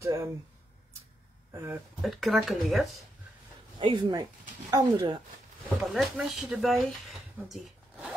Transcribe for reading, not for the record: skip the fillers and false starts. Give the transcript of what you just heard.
Het krakeleert. Even mijn andere paletmesje erbij, want die.